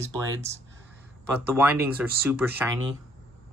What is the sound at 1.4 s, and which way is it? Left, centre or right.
Speech, centre.